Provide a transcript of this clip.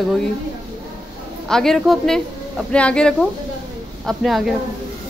लगोगी। आगे रखो अपने, अपने आगे रखो, अपने आगे रखो।